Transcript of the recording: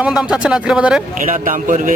কেমন দাম চাচ্ছেন আজকের বাজারে? এটার দাম পড়বে।